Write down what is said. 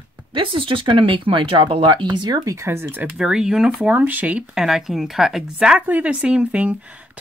This is just going to make my job a lot easier because it's a very uniform shape and I can cut exactly the same thing.